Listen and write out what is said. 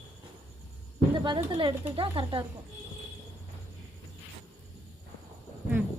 இந்த பதத்தில் எடுத்துக்கிட்டால் கரெக்டாக இருக்கும்.